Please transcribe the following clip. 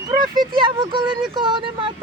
Про фіт'яму, коли нікого нема.